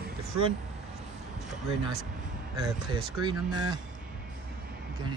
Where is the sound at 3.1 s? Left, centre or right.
Centre.